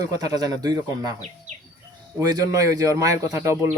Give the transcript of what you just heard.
কথাটা যেন দুই রকম না হয়। ওই জন্যই ওই যে ওর মায়ের কথাটাও বললো।